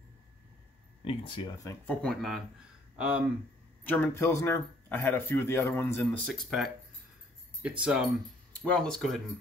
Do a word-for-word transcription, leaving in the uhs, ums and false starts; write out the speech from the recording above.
You can see it, I think. four point nine. Um, German Pilsner. I had a few of the other ones in the six pack. It's, um, well, let's go ahead and